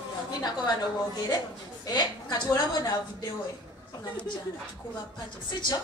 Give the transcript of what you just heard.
Ninako bano boogere. Kati olaba naavuddewo nga mujja nga tukuba party, si kyo?